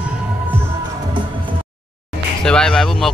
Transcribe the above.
ସେ ଭାଇ ବାବୁ।